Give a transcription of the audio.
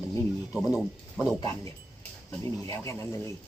มันไม่มีตัวมโนกรรมเนี่ย มันไม่มีแล้วแค่นั้นเลย